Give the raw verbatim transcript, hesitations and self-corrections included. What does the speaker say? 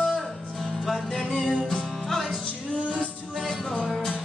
But their news always choose to ignore.